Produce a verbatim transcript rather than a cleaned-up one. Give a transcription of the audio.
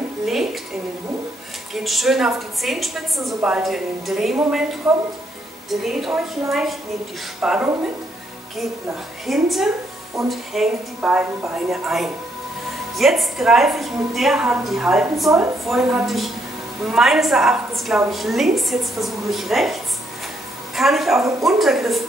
Legt in den Hut, geht schön auf die Zehenspitzen, sobald ihr in den Drehmoment kommt. Dreht euch leicht, nehmt die Spannung mit, geht nach hinten und hängt die beiden Beine ein. Jetzt greife ich mit der Hand, die halten soll. Vorhin hatte ich meines Erachtens, glaube ich, links, jetzt versuche ich rechts. Kann ich auch im Untergriff